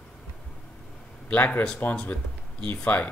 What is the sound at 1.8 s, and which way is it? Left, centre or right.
Speech, left.